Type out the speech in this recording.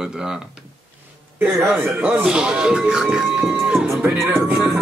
But I'm better up.